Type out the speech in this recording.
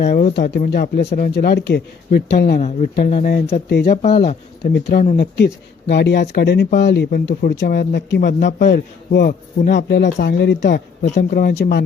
Driver होता ते म्हणजे आपल्या सर्वांचे लाडके विठ्ठल नाना. विठ्ठल नाना यांचा तेजा पळाला. तर मित्रांनो, नक्कीच गाडी आज कडेने पळाली, पण तो पुढच्या महिन्यात नक्की मधना पळेल व पुन्हा आपल्याला चांगल्यारीत्या प्रथम क्रमांकाची मान.